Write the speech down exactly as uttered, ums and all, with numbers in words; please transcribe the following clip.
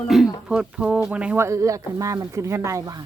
โพดโพบางในหัวเอื้อๆขึ้นมามันขึ้นข้างในบ่ฮะ